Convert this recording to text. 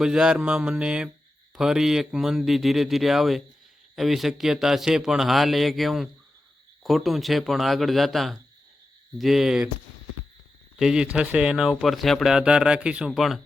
બજારમાં મને ફરી એક મંદી ધીરે ધીરે આવે એવી શક્યતા છે, પણ હાલ એ કહેવું ખોટું છે. પણ આગળ જતાં જે તેજી થશે એના ઉપરથી આપણે આધાર રાખીશું. પણ.